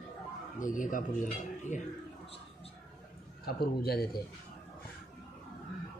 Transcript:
देखिए कपूर जला, ठीक है, कपूर बुझा देते हैं।